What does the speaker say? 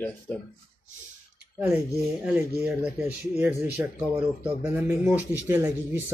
Éreztem. Eléggé, eléggé érdekes érzések kavarogtak bennem, még most is tényleg így vissza.